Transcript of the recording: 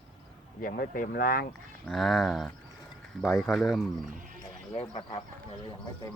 ยังไม่เต็มร่าง ใบเขาเริ่ม เริ่มประทับยังไม่เต็ม